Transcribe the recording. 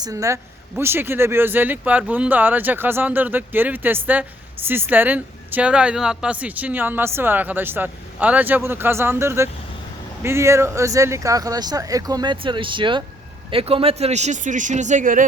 Bu şekilde bir özellik var. Bunu da araca kazandırdık. Geri viteste sislerin çevre aydınlatması için yanması var arkadaşlar. Araca bunu kazandırdık. Bir diğer özellik arkadaşlar, ekometre ışığı. Ekometre ışığı sürüşünüze göre.